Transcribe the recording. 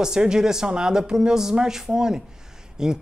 Ser direcionada para os meus smartphones.